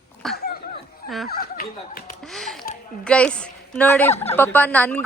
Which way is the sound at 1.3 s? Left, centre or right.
Left.